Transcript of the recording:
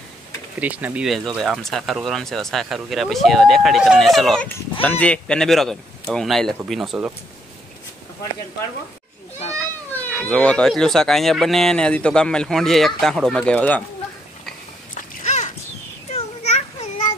કૃષ્ણ બીવે જો ભાઈ, આમ શાખારું કરવાનું છે. શાખારું કર્યા પછી હવે દેખાડી તમને. ચલો તનજી, તને બેરો તો હવે હું નાઈ લેખું, ભીનો છો. જો જોવો તો એટલું શાક અહીંયા બને ને હજી તો ગામમાં હોંડિયા એક તાહડો મગાવ્યો આમ.